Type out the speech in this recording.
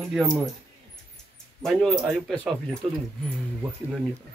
Um diamante. Mas não, aí o pessoal vinha todo mundo aqui na minha.